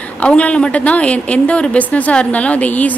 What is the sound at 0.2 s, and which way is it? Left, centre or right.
A woman's voice, centre.